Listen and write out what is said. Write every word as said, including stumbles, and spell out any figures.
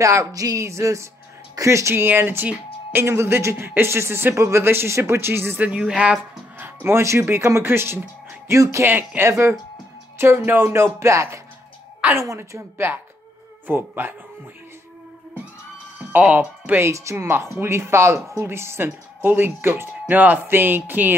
About Jesus, Christianity, and your religion. It's just a simple relationship with Jesus that you have. Once you become a Christian, you can't ever turn no, no back. I don't want to turn back for my own ways. All praise to my Holy Father, Holy Son, Holy Ghost. Nothing can.